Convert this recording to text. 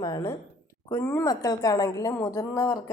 ആണ്. കുഞ്ഞു മക്കൾക്കാണെങ്കിലും മുതിർന്നവർക്ക്.